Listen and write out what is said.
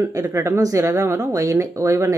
இருக்கிற இடமும் ஜீரோ தான் வரும். Y one.